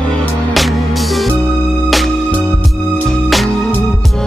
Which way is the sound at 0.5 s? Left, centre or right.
Centre.